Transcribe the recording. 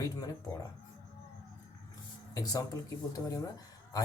Read মানে পড়া। Example কি বলতে পারি আমরা?